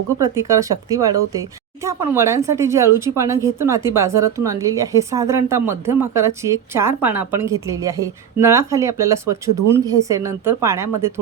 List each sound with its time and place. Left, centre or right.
0.2 s speech: centre